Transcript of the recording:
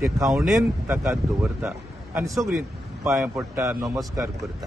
ते खावणेन ताका दवरता आनी सगळीं पांयां पडटा, नमस्कार करता.